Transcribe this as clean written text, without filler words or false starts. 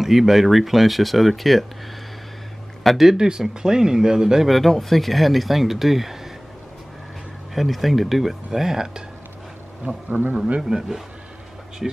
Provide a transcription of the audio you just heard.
eBay to replenish this other kit. I did do some cleaning the other day, but I don't think it had anything to do with that. I don't remember moving it, but she's